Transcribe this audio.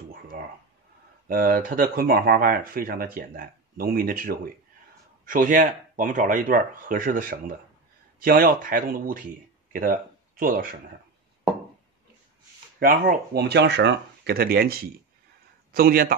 组合。它的捆绑方法非常的简单，农民的智慧。首先，我们找来一段合适的绳子，将要抬动的物体给它做到绳上，然后我们将绳给它连起，中间打。